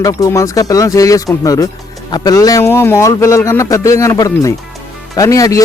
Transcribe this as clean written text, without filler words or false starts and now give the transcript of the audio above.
1.5-2 మంత్స్కి ఆ పిల్లల్ని సేల్ చేసుకుంటున్నారు. ఆ పిల్లలేమో మామూలు పిల్లల కన్నా పెద్దగా కనపడుతున్నాయి. కానీ అది.